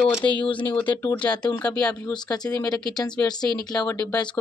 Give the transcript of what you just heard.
होते यूज़ नहीं होते, टूट जाते, उनका भी आप यूज़ कर सकते हैं। मेरे किचन वेयर से ही निकला हुआ डिब्बा, इसको।